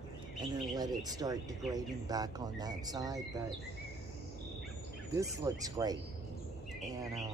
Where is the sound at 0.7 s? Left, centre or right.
Centre.